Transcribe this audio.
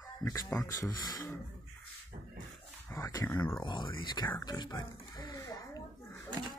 Next box of, oh, I can't remember all of these characters, but.